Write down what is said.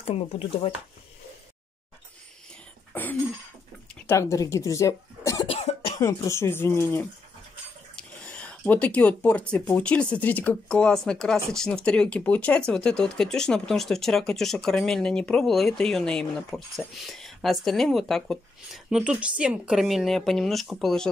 Мы буду давать. Так, дорогие друзья, прошу извинения. Вот такие вот порции получились. Смотрите, как классно, красочно в тарелке получается. Вот это вот Катюшина, потому что вчера Катюша карамельно не пробовала. Это ее именно порция. А остальным вот так вот. Но тут всем карамельно я понемножку положила.